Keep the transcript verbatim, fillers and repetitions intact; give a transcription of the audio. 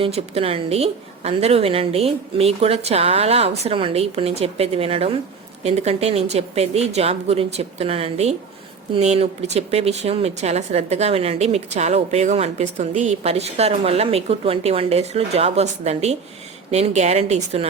చెప్తున్నానండి, అందరూ వినండి. మీకు కూడా చాలా అవసరం అండి ఇప్పుడు నేను చెప్పేది వినడం. ఎందుకంటే నేను చెప్పేది జాబ్ గురించి చెప్తున్నానండి. నేను ఇప్పుడు చెప్పే విషయం మీరు చాలా శ్రద్ధగా వినండి, మీకు చాలా ఉపయోగం అనిపిస్తుంది. ఈ పరిష్కారం వల్ల మీకు ట్వంటీ వన్ డేస్లో జాబ్ వస్తుందండి, నేను గ్యారంటీ ఇస్తున్నాను.